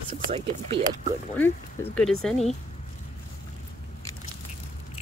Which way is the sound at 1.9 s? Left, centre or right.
Centre.